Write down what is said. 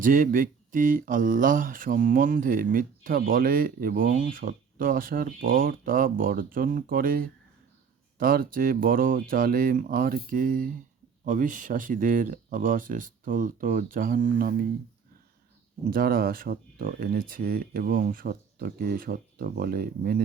যে ব্যক্তি আল্লাহ সম্বন্ধে মিথ্যা বলে এবং সত্য আসার পর তা বর্জন করে, তার চেয়ে বড় জালেম আর কে? অবিশ্বাসীদের আবাসস্থল তো জাহান্নামই। যারা সত্য এনেছে এবং সত্যকে সত্য বলে মেনে।